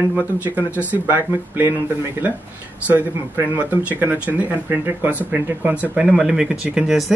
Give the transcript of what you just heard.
Front మొత్తం chicken వచ్చేసి back మీకు ప్లేన్ ఉంటుంది మీకు ఇలా. సో ఇది ఫ్రంట్ మొత్తం చికెన్ వచ్చింది. And printed concept పైన మళ్ళీ మీకు చికెన్ చేస్తే.